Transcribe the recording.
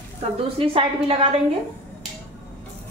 तो अब दूसरी साइड भी लगा देंगे।